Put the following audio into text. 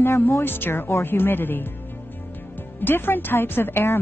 Their moisture or humidity. Different types of air.